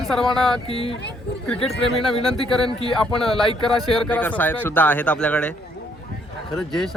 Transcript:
सर्वांना की क्रिकेट प्रेमींना विनंती करेन की आपण लाईक करा, शेअर करा. साहेब सुद्धा आहेत आपल्याकडे. खरंच जयेश.